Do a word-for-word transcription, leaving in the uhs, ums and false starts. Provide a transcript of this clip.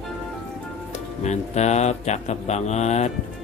Mantap, cakep banget.